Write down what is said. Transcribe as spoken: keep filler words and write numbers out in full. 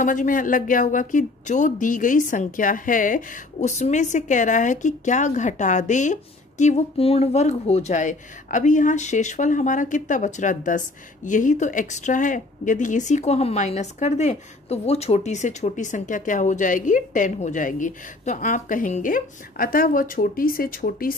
समझ में लग गया होगा कि जो दी गई संख्या है उसमें से कह रहा है कि क्या घटा दे कि वो पूर्ण वर्ग हो जाए। अभी यहाँ शेषफल हमारा कितना बच रहा, दस, यही तो एक्स्ट्रा है। यदि इसी को हम माइनस कर दें तो वो छोटी से छोटी संख्या क्या हो जाएगी, टेन हो जाएगी। तो आप कहेंगे अतः वह छोटी से छोटी।